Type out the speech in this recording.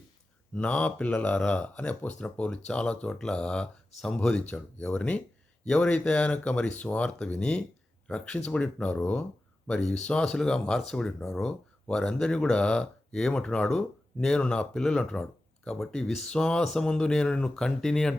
నా పిల్లలారా అని అపోస్తలుడైన పౌలు చాలా చోట్ల సంబోధించాడు. ఎవరిని? ఎవరైతే ఆయన యొక్క మరి సువార్త విని రక్షించబడి ఉంటున్నారో, మరి విశ్వాసులుగా మార్చబడి ఉంటున్నారో వారందరినీ కూడా ఏమంటున్నాడు? నేను నా పిల్లలు అంటున్నాడు. కాబట్టి విశ్వాసముందు నేను నిన్ను కంటిని.